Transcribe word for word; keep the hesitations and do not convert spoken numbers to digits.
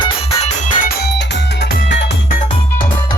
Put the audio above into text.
(no speech)